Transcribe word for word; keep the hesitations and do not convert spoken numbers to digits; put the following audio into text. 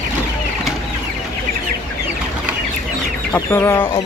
আপনারা।